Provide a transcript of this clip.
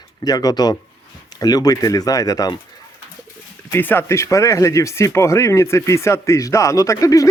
Як ото любителі, знаєте, там 50 тисяч переглядів, всі по гривні, це 50 тисяч. Да, ну так тобі ж.